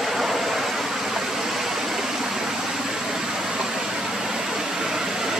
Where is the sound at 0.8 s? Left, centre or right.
Centre.